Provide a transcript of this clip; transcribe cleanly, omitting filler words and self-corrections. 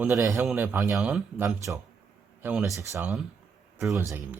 오늘의 행운의 방향은 남쪽, 행운의 색상은 붉은색입니다.